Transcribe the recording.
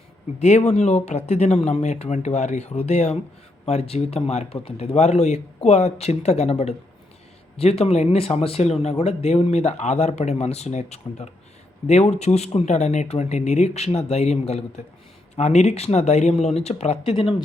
దేవునిలో ప్రతిదినం నమ్మేటువంటి వారి హృదయం, వారి జీవితం మారిపోతుంటుంది. వారిలో ఎక్కువ చింత కనబడదు. జీవితంలో ఎన్ని సమస్యలు ఉన్నా కూడా దేవుని మీద ఆధారపడే మనసు నేర్చుకుంటారు. దేవుడు చూసుకుంటాడనేటువంటి నిరీక్షణ, ధైర్యం కలుగుతుంది. ఆ నిరీక్షణ ధైర్యంలో నుంచి ప్రతిదినం.